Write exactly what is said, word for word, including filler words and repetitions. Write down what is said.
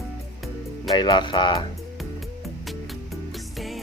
ในราคา